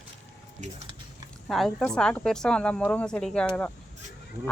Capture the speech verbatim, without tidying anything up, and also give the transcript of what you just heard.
அதுக்கு தான் சாக்கு பெருசாக வந்தான், முருங்கை செடிக்காக தான்.